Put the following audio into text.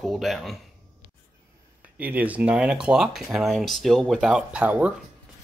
Cool down. It is 9 o'clock and I am still without power.